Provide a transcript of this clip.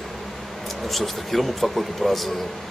Ако се абстрахирам от това, което правя за